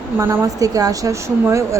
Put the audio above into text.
নামাজ থেকে আসার সময়।